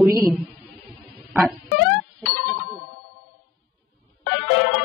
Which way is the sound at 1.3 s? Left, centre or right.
Centre.